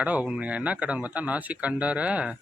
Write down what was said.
கடை ஓப்பன் பண்ணிருக்காங்க. என்ன கடைன்னு பார்த்தா நாசி கண்டார.